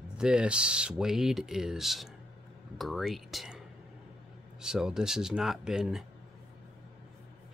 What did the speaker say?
This suede is great. So this has not been